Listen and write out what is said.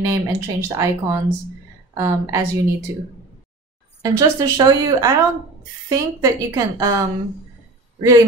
Name and change the icons as you need to. And just to show you, I don't think that you can really